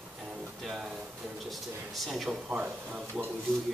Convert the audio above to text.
And they're just an essential part of what we do here.